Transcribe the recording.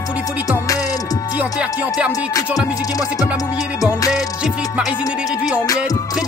Folie, folie t'emmène. Qui enterre, qui enterre d'écriture, la musique et moi c'est comme la momie et les bandelettes. J'effrite ma résine et les réduit en miettes. Très